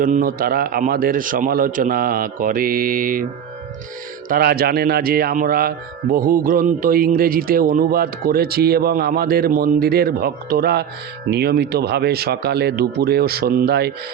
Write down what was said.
জন্য তারা আমাদের সমালোচনা করে। তারা জানে না যে আমরা বহু গ্রন্থ ইংরেজিতে অনুবাদ করেছি এবং আমাদের মন্দিরের ভক্তরা নিয়মিতভাবে সকালে, দুপুরে ও সন্ধ্যায়।